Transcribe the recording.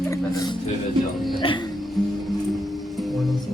Ben tövbe canlı.